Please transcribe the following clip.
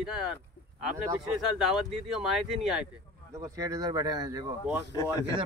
ना यार, आपने पिछले साल दावत दी थी, हम आए थे नहीं आए थे? देखो सेठ इधर बैठे हैं, देखो बॉस। इधर।